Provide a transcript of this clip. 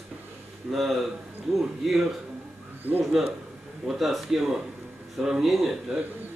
На 2 гигах нужна вот та схема сравнения, так?